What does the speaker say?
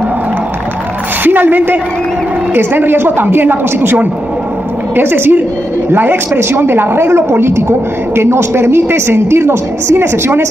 Finalmente, está en riesgo también la Constitución, es decir, la expresión del arreglo político que nos permite sentirnos sin excepciones.